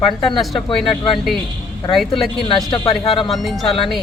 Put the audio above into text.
పంట నష్టపోయినటువంటి రైతులకి నష్టపరిహారం అందించాలని.